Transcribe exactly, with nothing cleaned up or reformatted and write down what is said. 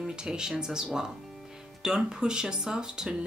Limitations as well. Don't push yourself to